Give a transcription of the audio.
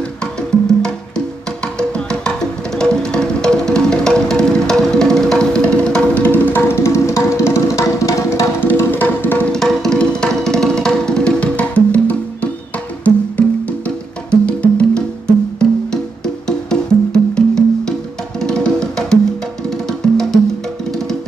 (no speech)